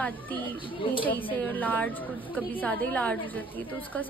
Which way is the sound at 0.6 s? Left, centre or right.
Centre.